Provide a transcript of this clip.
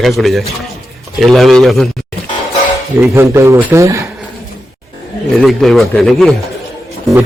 দেখা করে যায়। এলাম যখন এইখানটায় বটে, এদিকটাই বটে নাকি?